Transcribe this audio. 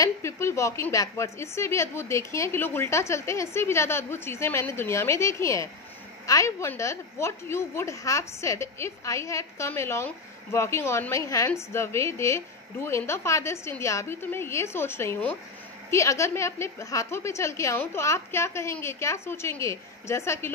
And people walking backwards, इससे भी अद्भुत देखी है कि लोग उल्टा चलते हैं, इससे भी ज़्यादा अद्भुत चीज़ें मैंने दुनिया में देखी हैं। I wonder what you would have said if I had come along walking on my hands the way they do in the farthest India. अभी तो मैं ये सोच रही हूँ कि अगर मैं अपने हाथों पे चल के आऊँ तो आप क्या कहेंगे, क्या सोचेंगे, जैसा कि।